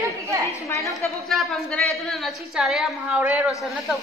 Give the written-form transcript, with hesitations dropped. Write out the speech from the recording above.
ꯁꯨꯃꯥꯏꯅ ꯑꯝꯇꯕꯨ ꯆꯥ ꯐꯪꯗ꯭ꯔꯦ, ꯑꯗꯨꯅ ꯉꯁꯤ ꯆꯥꯔꯦ, ꯌꯥꯝ ꯍꯥꯎꯔꯦ ꯔꯣꯁꯟꯅ ꯇꯧ꯫